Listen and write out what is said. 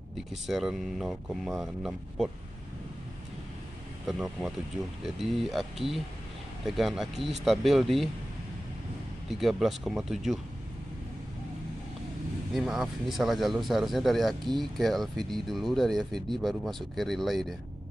Di kisaran 0,6 volt atau 0,7. Jadi aki, tegangan aki stabil di 13,7. Ini maaf, ini salah jalur, seharusnya dari aki ke LVD dulu, dari LVD baru masuk ke relay dia.